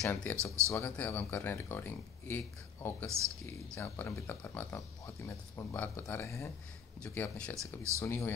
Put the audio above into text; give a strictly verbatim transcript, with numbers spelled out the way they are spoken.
शांति, आप सबको स्वागत है। अब हम कर रहे हैं रिकॉर्डिंग एक अगस्त की, जहां परमपिता परमात्मा बहुत ही महत्वपूर्ण बात बता रहे हैं जो कि आपने शायद से कभी सुनी हो।